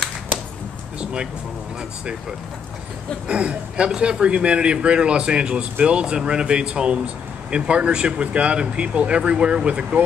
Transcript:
This microphone will not stay put. Habitat for Humanity of Greater Los Angeles builds and renovates homes in partnership with God and people everywhere with a goal.